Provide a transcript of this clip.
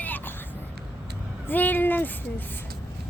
Zehirlenirsiniz.